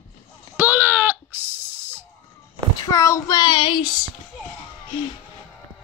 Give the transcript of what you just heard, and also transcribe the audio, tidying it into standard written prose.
Bollocks! Troll face.